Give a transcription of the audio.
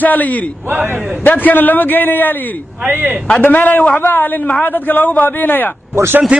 La yidhi dadkana lama geynayaa la yidhi. Hadda meel ay waxba aalin maxaa dadka loogu baabi'inayaa? War shantii.